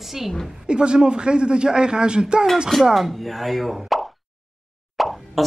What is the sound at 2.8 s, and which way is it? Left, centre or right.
Speech, centre.